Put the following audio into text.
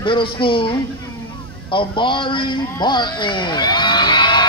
Middle School, Amari Martin.